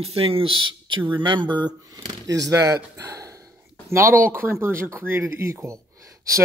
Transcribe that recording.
Things to remember is that not all crimpers are created equal.